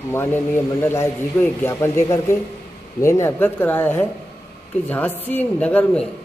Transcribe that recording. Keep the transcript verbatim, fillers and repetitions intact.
माननीय मंडल आयुक्त जी को एक ज्ञापन दे करके मैंने अवगत कराया है कि झांसी नगर में।